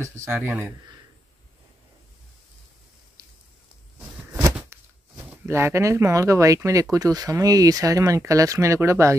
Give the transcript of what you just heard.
శారీ అనేది. బ్లాక్ అనేది మామూలుగా వైట్ మీద ఎక్కువ చూస్తాము. ఈసారి మనకి కలర్స్ మీద కూడా బాగా.